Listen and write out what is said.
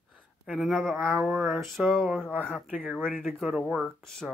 In another hour or so, I have to get ready to go to work, so.